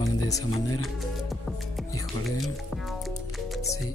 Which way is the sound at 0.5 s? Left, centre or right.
Left.